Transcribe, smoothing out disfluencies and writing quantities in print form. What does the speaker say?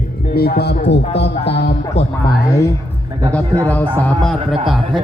มีความถูกต้องตามกฎหมายนะครับที่เราสามารถประกาศให้